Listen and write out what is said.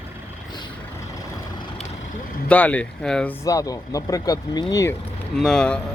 Далі, ззаду, наприклад, мені на